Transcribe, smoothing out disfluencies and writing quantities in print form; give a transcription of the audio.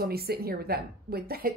Saw me sitting here with that.